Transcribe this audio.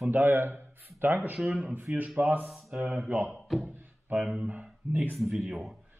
Von daher Dankeschön und viel Spaß beim nächsten Video.